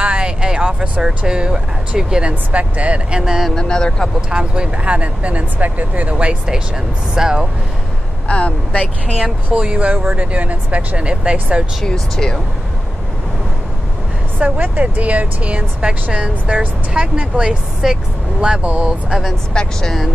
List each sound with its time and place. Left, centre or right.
0.0 s a sound: right
0.7 s speech: right
1.0 s speech: centre
3.5 s speech: centre
4.3 s speech: centre
8.3 s speech: left
9.5 s speech: right
11.8 s speech: centre
14.4 s speech: right
19.5 s speech: centre